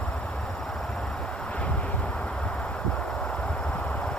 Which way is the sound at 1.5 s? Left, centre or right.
Left.